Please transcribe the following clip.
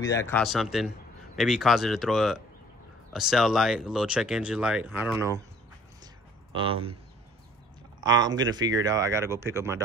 Maybe that caused something. Maybe it caused it to throw a cell light, a little check engine light. I don't know. I'm gonna figure it out. I gotta go pick up my